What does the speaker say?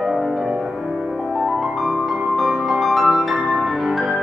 (no speech)